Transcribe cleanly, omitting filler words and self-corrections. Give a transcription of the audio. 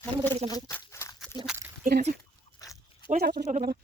এখানে আছে। পরে।